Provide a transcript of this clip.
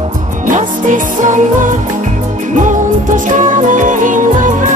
Lass die Sonne, Mond und Sterne in dein.